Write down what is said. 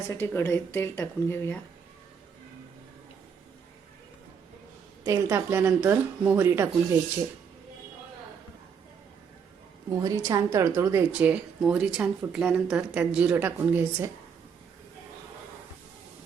त्यासाठी कढईत तेल टाकून घेऊया. तेल तापल्यानंतर मोहरी टाकून घ्यायची. मोहरी छान तडतडू द्यायची. मोहरी छान फुटल्यानंतर त्यात जिरं टाकून घ्यायचं आहे.